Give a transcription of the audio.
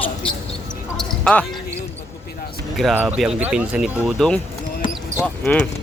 Ah! Grabe ang depensa ni Budong.